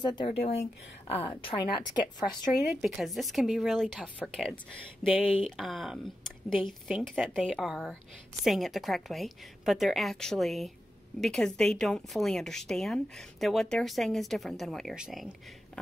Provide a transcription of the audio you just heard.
That they're doing. Try not to get frustrated, because this can be really tough for kids. They think that they are saying it the correct way, but they're actually, because they don't fully understand that what they're saying is different than what you're saying.